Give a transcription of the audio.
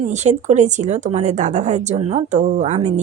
নিষেধ করেছিল তোমাদের দাদাভাইয়ের জন্য, তো আমি।